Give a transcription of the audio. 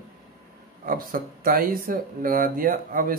अब 27 लगा दिया। अब।